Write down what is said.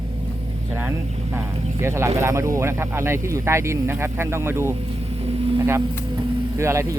ฉะนั้น เสียสละเวลามาดูนะครับ อะไรที่อยู่ใต้ดินนะครับ ท่านต้องมาดู นะครับ คืออะไรที่อยู่